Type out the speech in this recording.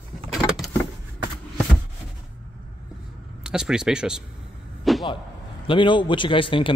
That's pretty spacious. A lot. Let me know what you guys think in